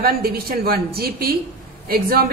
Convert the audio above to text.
Division 1 GP example.